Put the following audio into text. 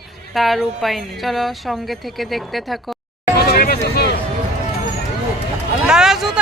তার উপায় নেই। চলো সঙ্গে থেকে দেখতে থাকো। দাদা জুতা।